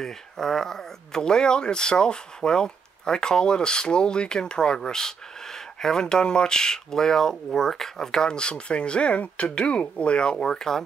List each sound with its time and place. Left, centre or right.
0.0 s speech: centre
10.3 s speech: centre